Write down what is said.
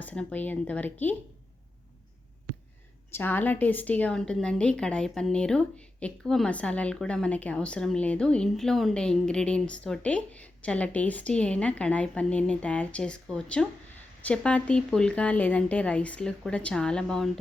వాసన పోయేంత వరకు. చాలా టేస్టీగా ఉంటుందండి కడాయి పన్నీరు. ఎక్కువ మసాలాలు కూడా మనకి అవసరం లేదు. ఇంట్లో ఉండే ఇంగ్రీడియంట్స్ తోటి చాలా టేస్టీ అయిన కడాయి పన్నీర్ని తయారు చేసుకోవచ్చు. చపాతీ, పుల్కా లేదంటే రైస్లో కూడా చాలా బాగుంటుంది.